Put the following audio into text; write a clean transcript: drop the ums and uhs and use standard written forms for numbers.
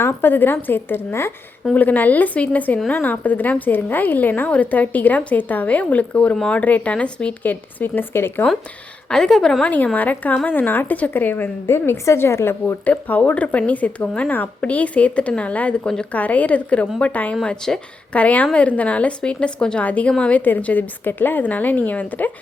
40 gram சேர்த்துருந்தேன். உங்களுக்கு நல்ல sweetness வேணும்னா 40 கிராம் சேருங்க, இல்லைன்னா ஒரு 30 கிராம் சேர்த்தாவே உங்களுக்கு ஒரு மாட்ரேட்டான ஸ்வீட்னஸ் கிடைக்கும். அதுக்கப்புறமா நீங்கள் மறக்காமல் அந்த நாட்டு சர்க்கரையை வந்து மிக்சர் ஜாரில் போட்டு பவுட்ரு பண்ணி சேர்த்துக்கோங்க. நான் அப்படியே சேர்த்துட்டனால அது கொஞ்சம் கரையிறதுக்கு ரொம்ப டைம் ஆச்சு. கரையாமல் இருந்தனால ஸ்வீட்னஸ் கொஞ்சம் அதிகமாகவே தெரிஞ்சது பிஸ்கட்டில். அதனால் நீங்கள் வந்துட்டு